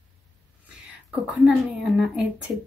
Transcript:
Ko konā nei ana e te.